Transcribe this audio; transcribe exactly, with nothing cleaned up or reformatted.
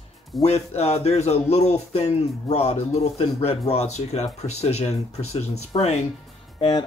With uh, there's a little thin rod, a little thin red rod, so you could have precision, precision spraying. And